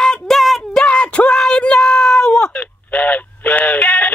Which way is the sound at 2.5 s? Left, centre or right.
Left.